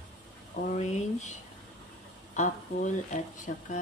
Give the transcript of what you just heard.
Orange, apple, at saka